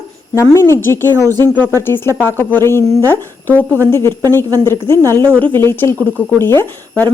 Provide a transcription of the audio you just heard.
நம்ம இன்னைக்கு GK housing ப்ராப்பர்ட்டிஸில் பார்க்க போகிற இந்த தோப்பு வந்து விற்பனைக்கு வந்திருக்குது. நல்ல ஒரு விளைச்சல் கொடுக்கக்கூடிய.